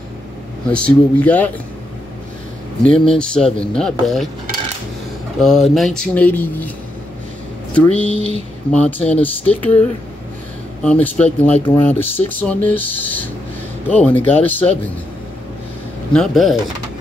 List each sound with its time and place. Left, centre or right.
0.7 s speech: centre
2.8 s speech: centre
5.4 s speech: centre
7.7 s speech: centre
16.1 s speech: centre